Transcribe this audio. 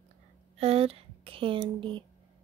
Ed Candy.